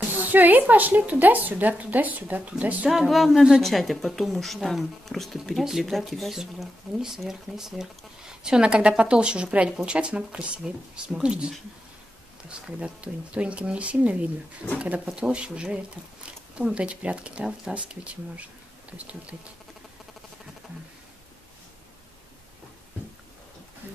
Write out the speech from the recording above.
Все, и пошли туда-сюда, туда-сюда, туда-сюда. Да, главное начать, а потом уж там просто переплетать и все. Вниз, вверх, вниз, вверх. Все, она когда потолще уже прядь получается, она покрасивее смотрится. Ну, конечно. То есть, когда тоненьким не сильно видно, когда потолще уже это. Потом вот эти прядки, да, вытаскивать можно. То есть вот эти.